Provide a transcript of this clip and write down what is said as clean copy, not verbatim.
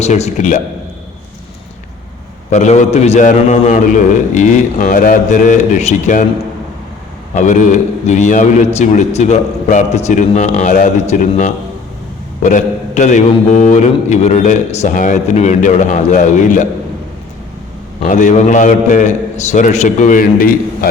അവശേഷിച്ചിട്ടില്ല. പരലോകത്ത് വിചാരണ നാളിൽ ഈ ആരാധ്യരെ രക്ഷിക്കാൻ അവർ ദുനിയാവിൽ വെച്ച് വിളിച്ച് പ്രാർത്ഥിച്ചിരുന്ന, ആരാധിച്ചിരുന്ന ഒരൊറ്റ ദൈവം പോലും ഇവരുടെ സഹായത്തിന് വേണ്ടി അവിടെ ഹാജരാകുകയില്ല. ആ ദൈവങ്ങളാകട്ടെ സ്വരക്ഷയ്ക്ക് വേണ്ടി.